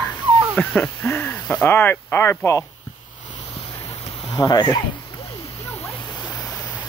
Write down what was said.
All right, Paul. All right.